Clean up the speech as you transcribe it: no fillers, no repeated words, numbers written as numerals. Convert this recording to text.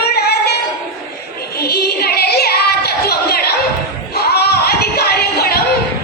ಈಗಳೆಲ್ಲ ಆ ತತ್ವങ്ങളും ಆ ಅಧಿಕಾರಿകളും.